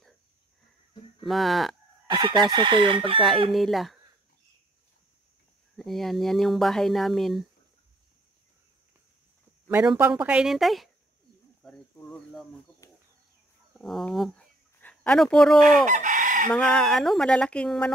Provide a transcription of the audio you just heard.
Maasikaso ko yung pagkain nila. Ayan, yan yung bahay namin. Mayroon pang pakainin, tay? Karitulod lamang ka po. Oh. Ano, puro mga ano, malalaking manok.